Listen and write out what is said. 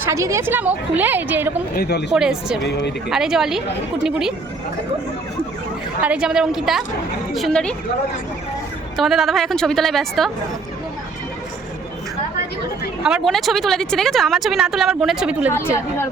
সাজিয়ে দিয়েছিলাম, ও খুলে এই যে এরকম করে এসছে। আর এই যে অলি কুটনিপুরি, আর এই যে আমাদের অঙ্কিতা সুন্দরী। তোমাদের দাদাভাই এখন ছবি তোলায় ব্যস্ত। আমার বোনের ছবি তুলে দিচ্ছে, দেখেছো? আমার ছবি না তুলে আমার বোনের ছবি তুলে দিচ্ছে।